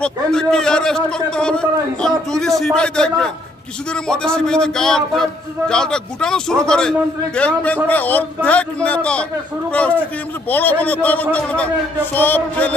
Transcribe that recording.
প্রত্যেককে অ্যারেস্ট করতে হবে। যদি সিবিআই দেখবেন কিছুদিনের মধ্যে সিবিআই যদি জালটা গুটানো শুরু করে, দেখবেন প্রায় অর্ধেক নেতা, প্রায় বড় বড় নেতা সব জেলে।